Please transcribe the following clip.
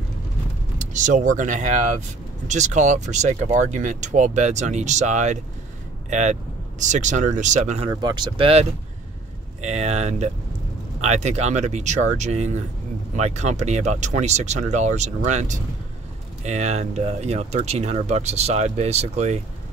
So we're going to have, just call it for sake of argument, 12 beds on each side at 600 to 700 bucks a bed. And I think I'm going to be charging my company about $2,600 in rent and, $1,300 a side basically.